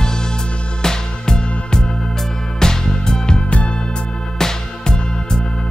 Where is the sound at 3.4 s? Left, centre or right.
Left.